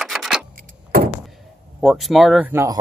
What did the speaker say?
Work smarter, not harder.